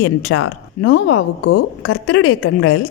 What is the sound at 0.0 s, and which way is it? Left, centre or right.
A woman's voice, left.